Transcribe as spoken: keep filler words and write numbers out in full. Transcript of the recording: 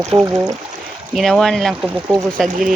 Kubo. Ginawa nilang kubo-kubo sa gilid.